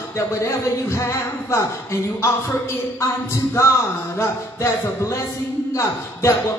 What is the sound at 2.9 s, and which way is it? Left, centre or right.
Music, left.